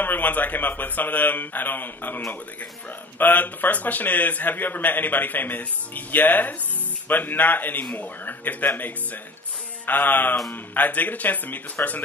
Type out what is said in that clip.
Some of the ones I came up with, some of them, I don't know where they came from. But the first question is, have you ever met anybody famous? Yes, but not anymore, if that makes sense. I did get a chance to meet this person.